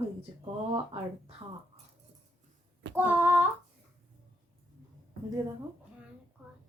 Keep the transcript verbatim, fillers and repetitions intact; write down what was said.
হয়ে গেছে ক আর থা। ক। এদিকে দেখো। ক।